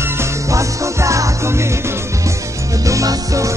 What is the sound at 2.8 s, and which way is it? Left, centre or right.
Music, right.